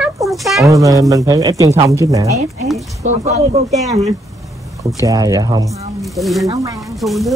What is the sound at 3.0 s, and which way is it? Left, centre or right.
Speech, right.